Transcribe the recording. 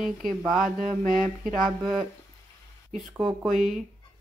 के बाद मैं फिर अब इसको कोई।